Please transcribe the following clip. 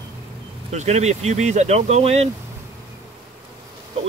There's going to be a few bees that don't go in, but we